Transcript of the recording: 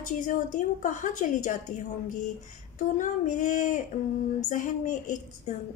चीज़ें होती हैं वो कहाँ चली जाती होंगी। तो ना मेरे ज़हन में एक।